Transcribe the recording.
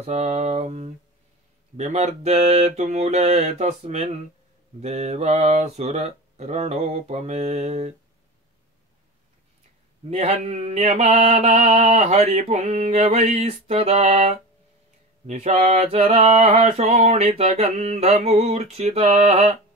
विमर्दे तुमुले तस्मिन् देवासुररणोपमे। निहन्यमाना हरिपुङ्गवैस्तदा निशाचराः शोणितगन्धमूर्छिताः।